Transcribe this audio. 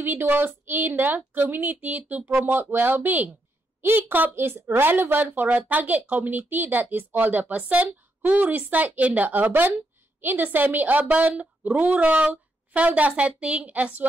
Individuals in the community to promote well-being. ECOP is relevant for a target community that is older person who reside in the urban, in the semi-urban, rural, Felda setting, as well.